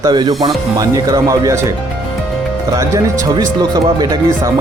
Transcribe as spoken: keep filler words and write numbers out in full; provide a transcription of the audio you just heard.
દસ્તાવેજો પણ માન્ય કરવામાં આવ્યા છે. રાજ્યની છવ્વીસ લોકસભા બેઠકની સામાન્ય.